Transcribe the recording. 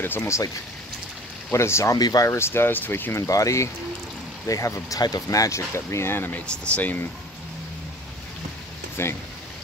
It's almost like what a zombie virus does to a human body. They have a type of magic that reanimates the same thing.